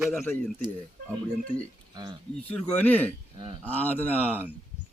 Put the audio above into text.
లేదంట ఎంత అప్పుడు ఎంత ఇసురుకొని అతను.